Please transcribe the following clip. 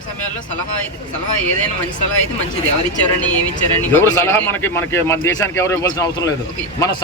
సమయాల్లో సలహా ఏదైనా మంచి సలహా అయితే మంచిది. ఎవరిచ్చారని ఏమి ఇచ్చారని ఎవరు సలహా మనకి మన దేశానికి ఎవరు ఇవ్వాల్సిన అవసరం లేదు. మన.